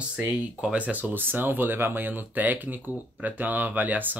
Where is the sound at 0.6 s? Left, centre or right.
Centre.